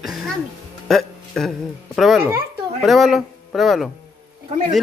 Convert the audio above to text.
Mami. Pruébalo. Pruébalo, pruébalo.